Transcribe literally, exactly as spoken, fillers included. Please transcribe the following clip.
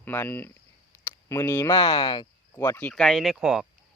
มัน มื้อนี้มากวาดขี้ไก่ในคอก